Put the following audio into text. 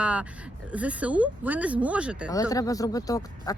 ЗСУ ви не зможете. Але треба зробити.